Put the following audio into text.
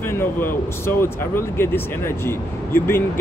Of Swords, I really get this energy. You've been